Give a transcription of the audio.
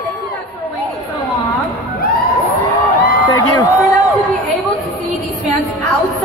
Thank you guys for waiting so long. Thank you. For them to be able to see these fans outside.